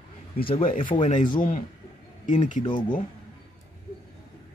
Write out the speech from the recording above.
Nikichagua A4, when I zoom in kidogo.